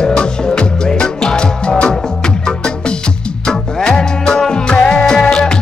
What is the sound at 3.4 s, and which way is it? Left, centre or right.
Music, left.